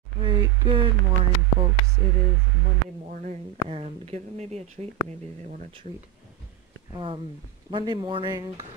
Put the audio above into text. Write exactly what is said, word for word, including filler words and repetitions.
Right, good morning, folks. It is Monday morning, and give them maybe a treat. Maybe they want a treat. Um, Monday morning.